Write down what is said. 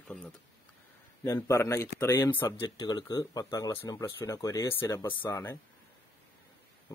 ഞാൻ പറഞ്ഞ ഇത്രയും സബ്ജക്റ്റുകൾക്ക് 10ാം ക്ലാസ്സിനും പ്ലസ് ടുവിനൊക്കെ ഒരേ സിലബസാണ്.